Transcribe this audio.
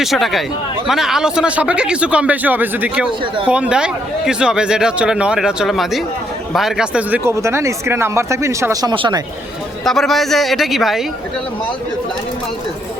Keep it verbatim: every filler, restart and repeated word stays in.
পঁচিশশো টাকায়, মানে আলোচনা সাপেক্ষে কিছু কম বেশি হবে, যদি কেউ ফোন দেয় কিছু হবে। যে এটা চলে নর, এটা চলে মাদি। ভাইয়ের কাছ থেকে যদি কবুতর নেন, স্ক্রিনে নাম্বার থাকবে, ইনশাল্লাহ সমস্যা নাই। তারপরে ভাই যে এটা কি ভাই? এটা হলো মাল্টেস, রানিং মাল্টেস।